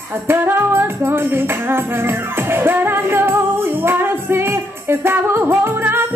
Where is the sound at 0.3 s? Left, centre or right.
Right.